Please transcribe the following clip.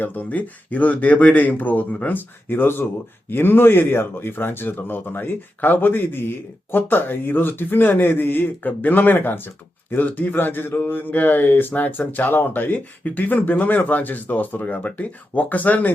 వెళ్తుంది. ఈరోజు day by day improve అవుతుంది ఫ్రెండ్స్. ఈరోజు ఎన్నో ఏరియాల్లో ఈ ఫ్రాంచైజీలు రన్ అవుతున్నాయి. కాకపోతే ఇది కొత్త, ఈరోజు టిఫిన్ అనేది ఒక భిన్నమైన కాన్సెప్ట్. ఈరోజు టీ ఫ్రాంచైజీలు ఇంకా స్నాక్స్ అని చాలా ఉంటాయి. ఈ టిఫిన్ భిన్నమైన ఫ్రాంచైజీతో వస్తారు కాబట్టి ఒక్కసారి నేను